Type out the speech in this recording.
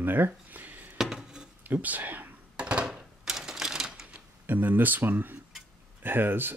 There. Oops. And then this one has